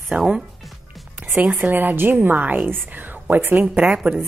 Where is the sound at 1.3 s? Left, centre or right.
Right.